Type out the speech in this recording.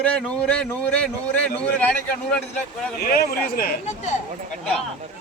100 100 100 100 ராணிக்கா 100 அடிச்சுட்டா. ஏ முருகேசனே.